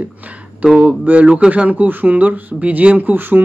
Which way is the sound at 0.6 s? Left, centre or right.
Centre.